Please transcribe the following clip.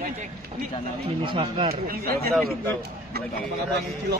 Mini soccer. Belum tahu, belum tahu. Lagi.